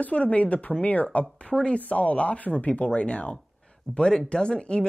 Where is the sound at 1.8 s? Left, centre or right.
Left.